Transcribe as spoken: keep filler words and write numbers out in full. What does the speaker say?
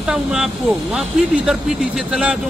हूं मैं आपको, वहां पीढ़ी दर पीढ़ी से चला जो।